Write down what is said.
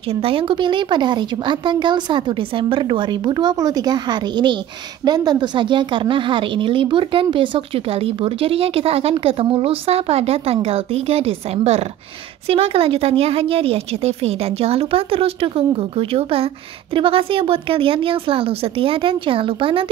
Cinta yang Kupilih pada hari Jumat tanggal 1 Desember 2023 hari ini. Dan tentu saja karena hari ini libur dan besok juga libur, jadinya kita akan ketemu lusa pada tanggal 3 Desember. Simak kelanjutannya hanya di SCTV dan jangan lupa terus dukung Gugu Coba. Terima kasih ya buat kalian yang selalu setia dan jangan lupa nanti